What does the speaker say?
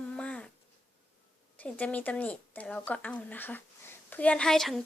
มาก ถึงจะมีตำหนิแต่เราก็เอานะคะ เพื่อนให้ทั้ง